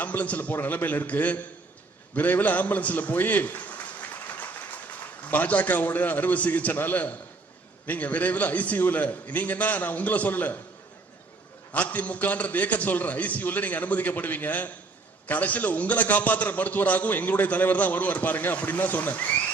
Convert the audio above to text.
ஆம்புலன்ஸ்ல போற நிலைமையில இருக்கு. விரைவில் ஆம்புலன்ஸ்ல போய் பாஜகவோட அறுவை சிகிச்சைனால நீங்க விரைவில் ஐசியூல, நீங்கன்னா நான் உங்களை சொல்லல, அதிமுகன்ற இயக்கத்தை சொல்றேன், ஐசியூல நீங்க அனுமதிக்கப்படுவீங்க. கடைசியில உங்களை காப்பாத்துற மருத்துவராகவும் எங்களுடைய தலைவர் தான் வருவார் பாருங்க அப்படின்னு தான் சொன்னேன்.